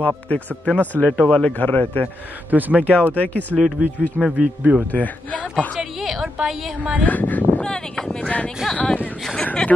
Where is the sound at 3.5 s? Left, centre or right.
Centre.